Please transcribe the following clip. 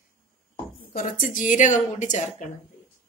കുറച്ച് ജീരകം കൂടി ചേർക്കണം.